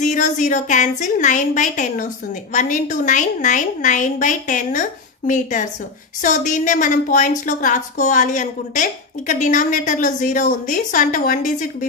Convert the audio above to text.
0 0 cancel, 9/10 వస్తుంది. 1 into 9 9, 9/10 meters. So దీన్నే మనం పాయింట్స్లోకి రాసుకోవాలి అనుకుంటే ఇక్కడ డినామినేటర్లో 0 ఉంది. సో అంటే 1 డిజిట్.